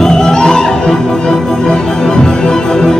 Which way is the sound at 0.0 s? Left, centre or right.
Centre.